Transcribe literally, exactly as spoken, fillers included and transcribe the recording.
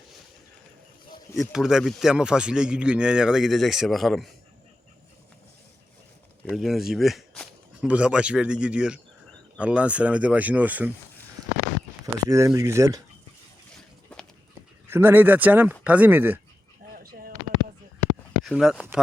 İp burada bitti ama fasulye gidiyor. Nereye kadar gidecekse bakalım. Gördüğünüz gibi bu da baş verdi gidiyor. Allah'ın selameti başına olsun. Fasulyelerimiz güzel. Şunlar neydi Hatice Hanım? Pazı mıydı? Şey, onlar pazı. Şunlar.